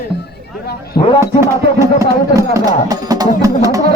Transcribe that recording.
विराटची माते तुझं पावित्र्य लागला. कुस्तीचं महत्व.